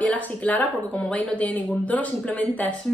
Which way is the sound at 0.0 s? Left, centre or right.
Left.